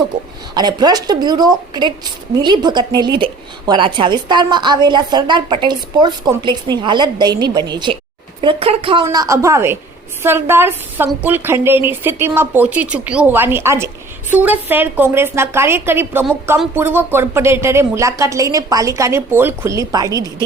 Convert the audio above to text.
અને ભ્રષ્ટ બ્યુરોક્રેટ્સ મિલીભગતને લીધે વરાછા વિસ્તારમાં આવેલા સરદાર પટેલ સ્પોર્ટ્સ કોમ્પ્લેક્સની હાલત દયનીય બની છે. રખરખાવના અભાવે સરદાર સંકુલ ખંડેરની સ્થિતિમાં પહોંચી ચૂક્યું હોવાની આજે સુરત શહેર કોંગ્રેસના કાર્યકારી પ્રમુખ કમ પૂર્વ કોર્પોરેટરે મુલાકાત લઈને પાલિકાની પોલ ખુલ્લી પાડી દીધી.